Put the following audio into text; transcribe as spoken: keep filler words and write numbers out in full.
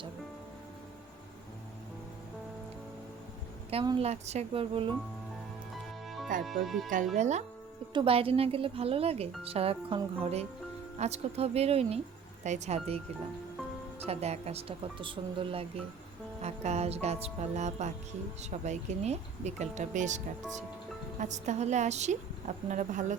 যাবে। কেমন লাগছে একবার বলুন। তারপর বিকালবেলা একটু বাইরে না গেলে ভালো লাগে, সারাক্ষণ ঘরে। আজ কোথাও বেরোয়নি, তাই ছাদেই গেলাম। ছাদে আকাশটা কত সুন্দর লাগে, আকাশ, গাছপালা, পাখি সবাইকে নিয়ে বিকালটা বেশ কাটছে। আজ তাহলে আসি, আপনারা ভালো।